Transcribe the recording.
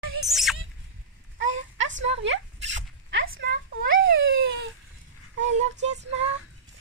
Allez, Asmar, viens. Asmar, ouais. Alors, petit Asmar.